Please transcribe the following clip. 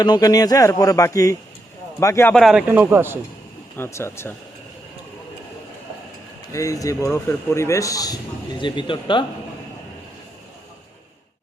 নৌকা নিয়ে যায়, এরপরে বাকি বাকি আবার আরেকটা নৌকা আসে। আচ্ছা আচ্ছা, এই যে বরফের পরিবেশ, এই যে ভিতরটা।